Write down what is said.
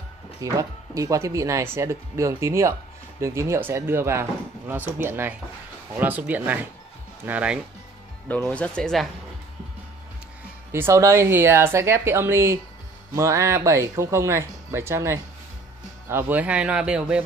Thì bác đi qua thiết bị này sẽ được đường tín hiệu, đường tín hiệu sẽ đưa vào loa súp điện này hoặc loa súp điện này là đánh đấu nối rất dễ dàng. Thì sau đây thì sẽ ghép cái âm ly MA700 này, 700 này với hai loa B&B.